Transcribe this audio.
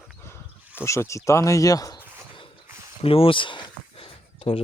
То що титани є. Плюс. Тоже.